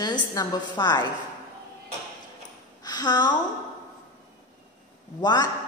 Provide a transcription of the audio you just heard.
Number 5. How, what.